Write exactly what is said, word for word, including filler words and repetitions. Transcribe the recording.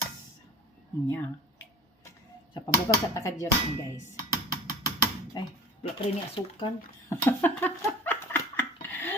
Nya. Sa pabukal sa takadyot guys. Ay, wala pa rin ni asukal.